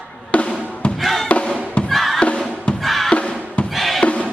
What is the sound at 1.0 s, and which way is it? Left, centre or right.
Music, centre.